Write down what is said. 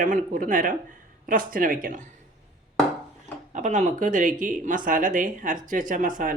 മണിക്കൂർ നേരം റെസ്റ്റിന് വെക്കണം. അപ്പോൾ നമുക്ക് ഇതിലേക്ക് മസാല ദേ അരച്ച് വെച്ച മസാല.